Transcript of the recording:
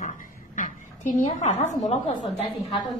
อ่ะทีนี้ค่ะ ถ้าสมมติเราเกิดสนใจสินค้าตัว